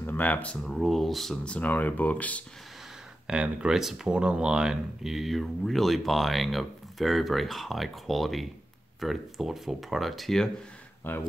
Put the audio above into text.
And the maps and the rules and scenario books and the great support online. You're really buying a very, very high quality, very thoughtful product here. I